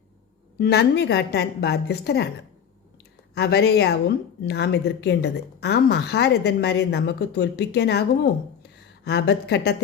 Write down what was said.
നന്ദി കാട്ടാൻ ബാധ്യസ്ഥരാണ്. അവരെയാവും നാം എതിർക്കേണ്ടത്. ആ മഹാരഥന്മാരെ നമുക്ക് തോൽപ്പിക്കാനാകുമോ? ആപത്ഘട്ടത്തിൽ.